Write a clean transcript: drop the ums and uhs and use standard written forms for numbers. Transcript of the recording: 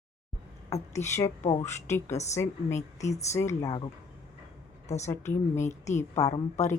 अतिशय पौष्टिक असे मेथीचे लाडू. त्यासाठी मेथी पारंपरिक.